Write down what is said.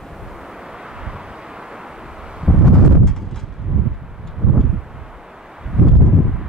(no speech)